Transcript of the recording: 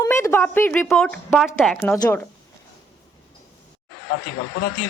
Ahmed বাপ্পির report, বার্তা এক নজর। কার্তিক পাল, কোথা থেকে?